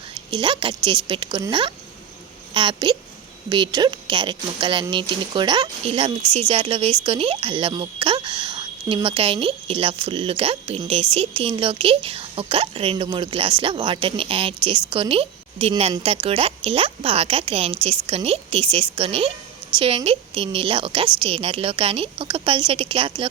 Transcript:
ఇలా కట్ చేసి పెట్టుకున్న Apple, beetroot, carrot ముక్కలన్నింటిని కూడా ఇలా మిక్సీ జార్లో వేసుకొని అల్లం ముక్క, నిమ్మకాయని ఇలా ఫుల్గా పిండేసి దీనిలోకి ఒక 2-3 గ్లాసుల వాటర్ని యాడ్ చేసుకొని దీన్నంతా కూడా ఇలా బాగా గ్రైండ్ చేసుకొని తీసేసుకొని చూడండి, దీన్ని ఇలా ఒక స్ట్రెయినర్లో కానీ ఒక పల్చటి క్లాత్లో.